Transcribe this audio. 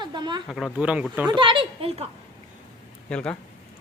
అక్కడ దూరం గుట్ట ఉంటుంది. ఎల్కా. ఎల్కా.